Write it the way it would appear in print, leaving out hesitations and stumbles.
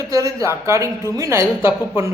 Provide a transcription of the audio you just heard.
தெரிஞ்சு according to me நான் எதுவும் தப்பு பண்ணல.